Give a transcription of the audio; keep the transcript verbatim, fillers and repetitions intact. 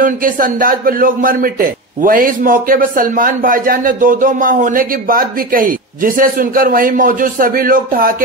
उनके इस अंदाज पर लोग मर मिटे। वहीं इस मौके पर सलमान भाईजान ने दो दो माँ होने की बात भी कही, जिसे सुनकर वहीं मौजूद सभी लोग ठहाके।